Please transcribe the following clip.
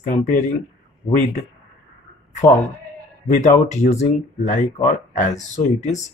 Comparing with fog without using like or as. So it is